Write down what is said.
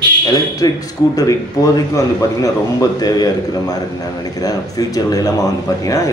Electric scooter இப்போதைக்கு வந்து பார்த்திங்கன்னா ரொம்ப தேவையாக இருக்கிற மாதிரி நான் நினைக்கிறேன். ஃப்யூச்சரில் எல்லாமே வந்து பார்த்திங்கன்னா.